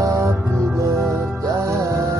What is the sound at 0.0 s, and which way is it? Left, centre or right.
Music, right.